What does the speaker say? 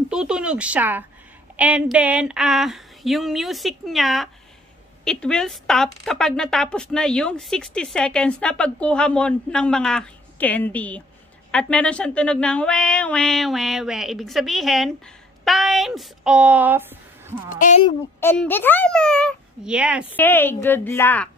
Tutunog siya. And then, yung music niya, it will stop kapag natapos na yung 60 seconds na pagkuha mo ng mga candy. At meron siyang tunog ng we, we, we, we. Ibig sabihin, time's off. And the timer. Yes. Okay, good luck.